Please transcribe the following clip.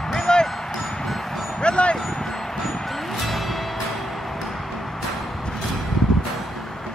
Green light. Red light.